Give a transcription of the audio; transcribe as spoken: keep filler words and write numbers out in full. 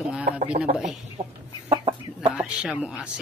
Nga binabae na siya mo.